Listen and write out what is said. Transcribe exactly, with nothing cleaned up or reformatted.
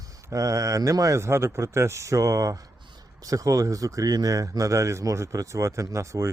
Е, Немає згадок про те, що психологи з України надалі зможуть працювати на своїх.